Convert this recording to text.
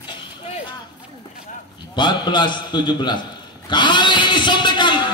14-17. Kali ini sontekan.